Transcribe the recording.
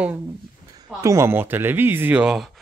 Tu imamo televizijo.